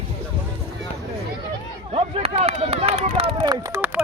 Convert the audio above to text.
Dobrze, Kasper, brawo, Gabryś, super!